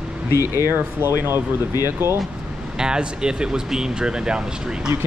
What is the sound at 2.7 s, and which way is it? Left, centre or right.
Speech, centre.